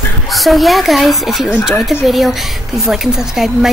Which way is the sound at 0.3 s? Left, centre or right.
Centre.